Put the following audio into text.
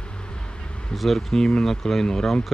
Zerknijmy na kolejną ramkę.